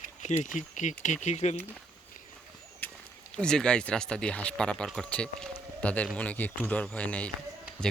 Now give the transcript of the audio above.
কি কি কি কি কি করলি? যে গাইস রাস্তা দিয়ে হাঁস পারাপার করছে, তাদের মনে কি একটু ডর ভয় নেই যে?